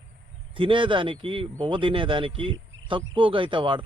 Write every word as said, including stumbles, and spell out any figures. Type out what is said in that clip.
తినేదానికి, బువ్వ తినేదానికి తక్కువగా అయితే వాడుతారు.